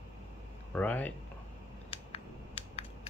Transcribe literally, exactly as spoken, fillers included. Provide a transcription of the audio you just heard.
Right.